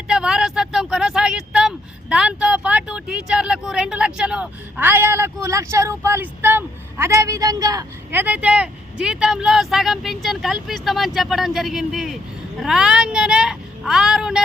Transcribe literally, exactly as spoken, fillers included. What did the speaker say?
వారసత్వం కొనసాగిస్తాం, దాంతో పాటు టీచర్లకు రెండు లక్షలు, ఆయాలకు లక్ష రూపాయలు ఇస్తాం, అదేవిధంగా ఏదైతే జీతంలో సగం పింఛన్ కల్పిస్తామని చెప్పడం జరిగింది. రాగానే ఆరు.